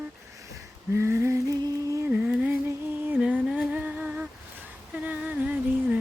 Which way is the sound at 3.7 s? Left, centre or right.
Centre.